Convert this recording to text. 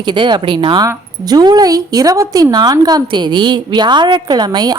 அப்படின்னா ஜூலை 24ஆம் தேதி வியாழக்கிழமை.